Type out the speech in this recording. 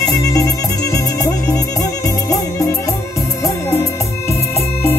(no speech)